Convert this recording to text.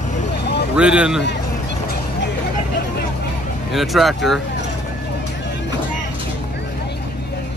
Ridden in a tractor.